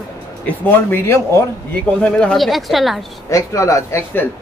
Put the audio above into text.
Small, medium और ये कौन सा मेरे हाथ में? Extra large. Extra large, XL.